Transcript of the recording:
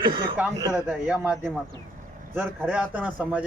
जे काम करत आहे या माध्यमातून जर खऱ्या अर्थानं समाज.